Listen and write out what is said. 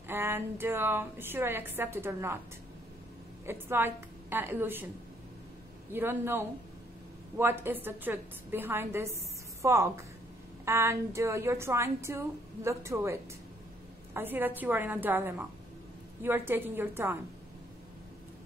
And should I accept it or not? It's like an illusion. You don't know what is the truth behind this fog, and you're trying to look through it. I see that you are in a dilemma. You are taking your time.